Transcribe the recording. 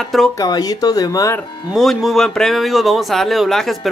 4 caballitos de mar. Muy, muy buen premio, amigos. Vamos a darle doblajes.